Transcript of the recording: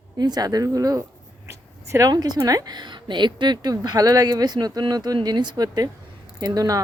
এই চাদরগুলো সেরকম কিছু নয়, মানে একটু একটু ভালো লাগে বেশ নতুন নতুন জিনিস পরতে, কিন্তু না।